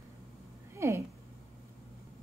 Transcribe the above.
Hey.